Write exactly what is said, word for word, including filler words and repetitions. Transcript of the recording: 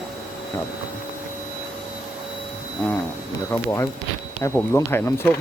ครับ อ่าเดี๋ยวเขาบอกให้ให้ผมล้วงไข่นำโชค